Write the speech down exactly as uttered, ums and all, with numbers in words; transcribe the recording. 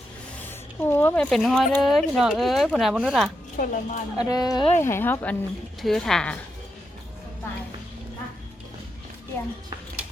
โอ้ยไม่เป็นห้อยเลยพี่น้องเอ้ยพุ่นน่ะเบิ่งดูล่ะ ทรมาน เอาเด้อให้เฮาอันถือถา ตาย เปลี่ยน